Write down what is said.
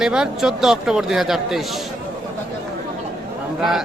এবার 14 অক্টোবর 2023। আমরা।